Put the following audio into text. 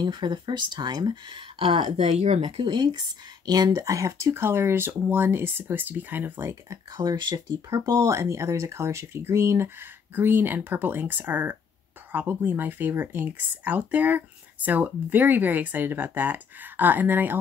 For the first time, the Yurameku inks, and I have two colors. One is supposed to be kind of like a color shifty purple, and the other is a color shifty green. Green and purple inks are probably my favorite inks out there, so very, very excited about that. And then I